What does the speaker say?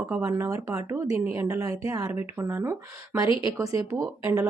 ఒక 1 అవర్ పాటు దీన్ని ఎండలో అయితే ఆరబెట్టుకున్నాను. మరి ఎక్కువసేపు ఎండలో